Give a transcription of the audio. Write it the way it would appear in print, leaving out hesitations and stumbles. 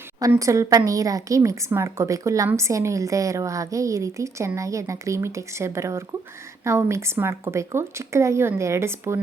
ಒಂದು ಸ್ವಲ್ಪ ನೀರು ಹಾಕಿ ಮಿಕ್ಸ್ ಮಾಡ್ಕೋಬೇಕು. ಲಂಪ್ಸ್ ಏನು ಇಲ್ಲದೆ ಇರೋ ಹಾಗೆ ಈ ರೀತಿ ಚೆನ್ನಾಗಿ ಅದನ್ನ ಕ್ರೀಮಿ ಟೆಕ್ಸ್ಚರ್ ಬರೋವರೆಗೂ ನಾವು ಮಿಕ್ಸ್ ಮಾಡ್ಕೋಬೇಕು. ಚಿಕ್ಕದಾಗಿ ಒಂದು 2 ಸ್ಪೂನ್.